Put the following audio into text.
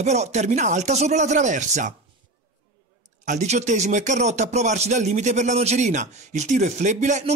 Però termina alta sopra la traversa. Al 18° è Carrotta a provarci dal limite per la Nocerina. Il tiro è flebile, non